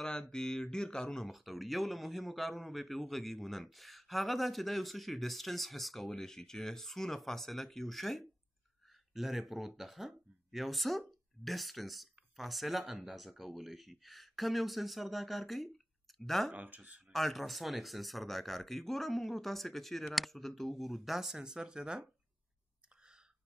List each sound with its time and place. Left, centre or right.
0.0 s speech: centre
1.2 s a man's voice: centre
16.5 s speech: right
17.1 s a man's voice: centre